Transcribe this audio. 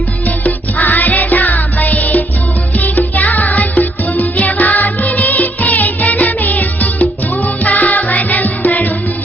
ഭാരതാംബയെ പൂജിക്കാൻ പുണ്യവാഹിനി സേചനമേൽക്കും പൂങ്കാവനങ്ങളുണ്ട്.